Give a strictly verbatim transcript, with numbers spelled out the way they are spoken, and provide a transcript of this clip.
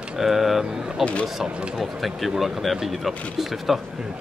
Eh, alle sammen på en måte tenker: Hvordan kan jeg bidra positivt, da?